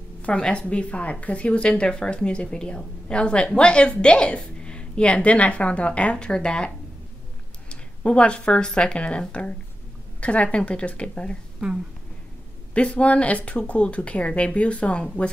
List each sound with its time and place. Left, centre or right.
0.2 s speech: centre
7.7 s speech: centre
12.7 s speech: left